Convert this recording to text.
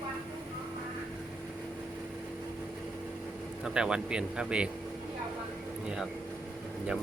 ตั้งแต่วันเปลี่ยนผ้าเบรก นี่ครับ ยัง